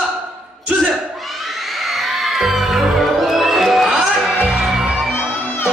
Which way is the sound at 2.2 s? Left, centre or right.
Centre.